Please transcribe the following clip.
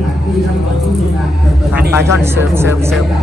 ปลาช่อนเสิร์ฟ เสิร์ฟ เสิร์ฟ